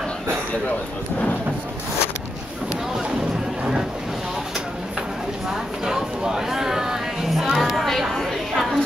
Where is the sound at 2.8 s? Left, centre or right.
Centre.